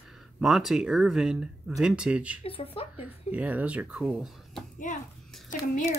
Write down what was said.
Monte Irvin Vintage. It's reflective. Yeah, those are cool. Yeah, it's like a mirror.